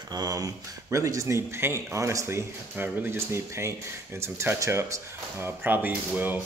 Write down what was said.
Really just need paint, honestly. I really just need paint and some touch-ups. Probably will.